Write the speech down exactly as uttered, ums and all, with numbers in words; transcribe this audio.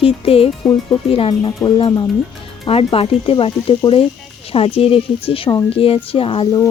শীতে ফুলকপি রান্না করলাম আমি, আর বাটিতে বাটিতে করে সাজিয়ে রেখেছি, সঙ্গে আছে আলু।